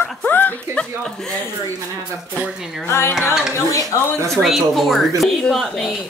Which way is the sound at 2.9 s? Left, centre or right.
Left.